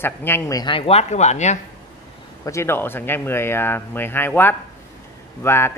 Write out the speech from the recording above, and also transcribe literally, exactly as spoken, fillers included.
Sạc nhanh mười hai oát các bạn nhé. Có chế độ sạc nhanh mười, mười hai oát. Và.